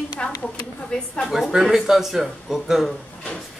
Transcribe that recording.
Um pouquinho pra ver se tá Vou bom. experimentar assim, ó. Colocando.